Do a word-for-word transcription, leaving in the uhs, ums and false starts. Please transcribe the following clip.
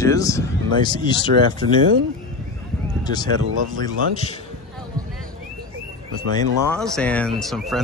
It is a nice Easter afternoon. Just had a lovely lunch with my in-laws and some friends.